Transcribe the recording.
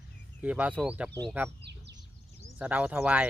ที่บ่าวโชคจะปลูกครับ สะเดาทวาย